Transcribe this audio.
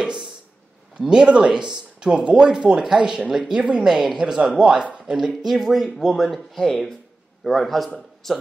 Nevertheless, to avoid fornication, let every man have his own wife, and let every woman have her own husband. So